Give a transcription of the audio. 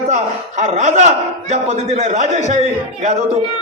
हा राजा ज्या पद्धतीने राजेशाही गाजवतो.